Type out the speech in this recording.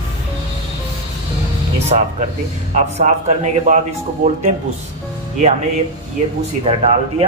ये साफ कर दी। अब साफ करने के बाद इसको बोलते हैं बुश। ये हमें ये बुश इधर डाल दिया।